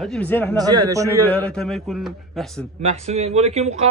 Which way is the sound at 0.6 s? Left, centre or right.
Centre.